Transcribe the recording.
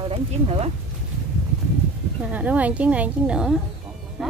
Đánh chiến nữa. À, đúng rồi, chuyến này chuyến nữa.